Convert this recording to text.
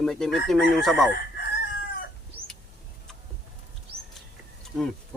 Maitim-itim man yung sabaw.